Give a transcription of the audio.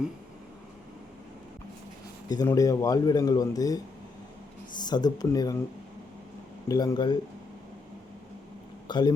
இதனுடைய வாழ்விடங்கள் வந்து சதுப்பு நிலங்கள், களிமண்.